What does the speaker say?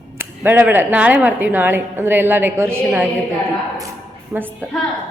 ಬೇಡ ಬೇಡ, ನಾಳೆ ಮಾಡ್ತೀವಿ ನಾಳೆ. ಅಂದ್ರೆ ಎಲ್ಲ ಡೆಕೋರೇಷನ್ ಆಗಿರ್ತೈತಿ ಮಸ್ತ್.